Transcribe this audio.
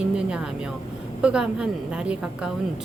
있느냐 하며 흑암한 날이 가까운.